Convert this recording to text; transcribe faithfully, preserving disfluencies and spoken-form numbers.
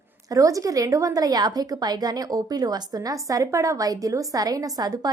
రోజుకి రెండు వందల యాభైకి పైగానే ఓపీలు వస్తున్నా సరిపడా వైద్యులు, సరైన సదుపాయాలు.